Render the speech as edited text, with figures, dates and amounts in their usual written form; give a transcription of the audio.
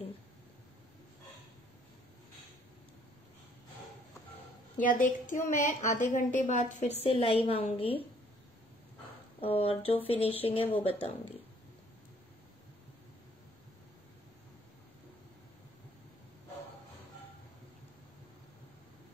या देखती हूँ मैं आधे घंटे बाद फिर से लाइव आऊंगी और जो फिनिशिंग है वो बताऊंगी।